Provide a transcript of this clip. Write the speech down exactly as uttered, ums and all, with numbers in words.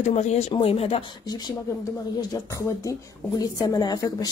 De mariage. المهم هذا جيب شي bague de mariage ديال trois D وقول لي الثمن عافاك باش.